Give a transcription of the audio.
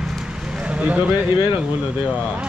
伊阁买，伊买两份就对啊。